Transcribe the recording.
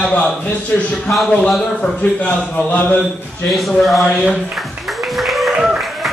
Mr. Chicago Leather from 2011. Jason, where are you?